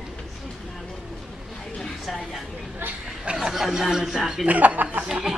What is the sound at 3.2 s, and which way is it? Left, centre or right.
Chatter, right.